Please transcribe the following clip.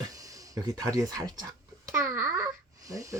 여기 다리에 살짝. 다. 아이고.